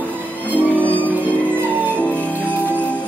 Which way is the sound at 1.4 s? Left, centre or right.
Right.